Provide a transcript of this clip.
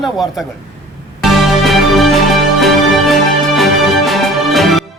വാർത്തകൾ.